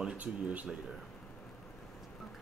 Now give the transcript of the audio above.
22 years later.